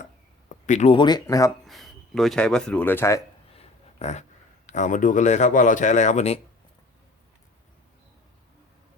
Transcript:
ปิดรูพวกนี้นะครับ โดยใช้วัสดุเหลือใช้ นะเอามาดูกันเลยครับว่าเราใช้อะไรครับวันนี้